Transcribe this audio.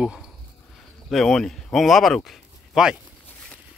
Leone. Vamos lá, Baruque. Vai.